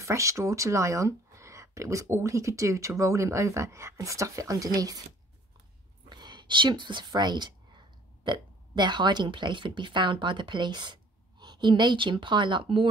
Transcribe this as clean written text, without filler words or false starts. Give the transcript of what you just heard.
Fresh straw to lie on, but it was all he could do to roll him over and stuff it underneath. Shimps was afraid that their hiding place would be found by the police. He made Jim pile up more.